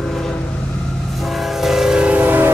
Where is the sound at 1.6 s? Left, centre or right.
Centre.